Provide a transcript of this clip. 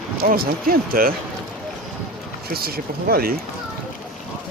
O, zamknięte. Wszyscy się pochowali.